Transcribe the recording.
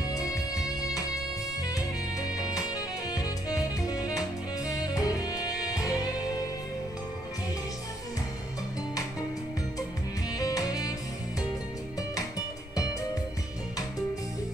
(no speech)